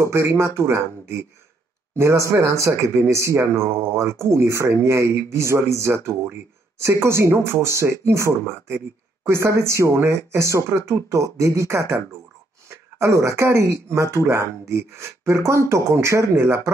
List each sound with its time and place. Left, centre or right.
0.0 s speech: right